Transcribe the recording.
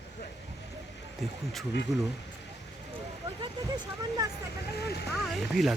দেখুন ছবিগুলো, হেভি।